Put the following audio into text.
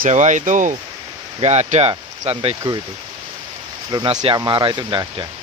Jawa itu nggak ada Sanrego itu. Lunasia Amara itu nggak ada.